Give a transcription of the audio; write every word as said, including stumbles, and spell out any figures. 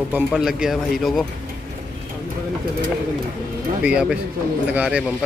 तो बम्पर लग गया है भाई लोगों, अभी पता नहीं चलेगा पता नहीं चलेगा। अभी यहाँ पे लगा रहे हैं बम्पर।